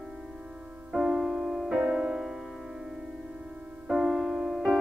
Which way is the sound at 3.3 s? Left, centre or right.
Centre.